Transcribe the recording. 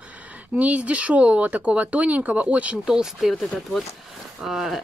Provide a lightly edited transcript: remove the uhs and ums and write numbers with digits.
Не из дешевого такого тоненького, очень толстый вот этот вот.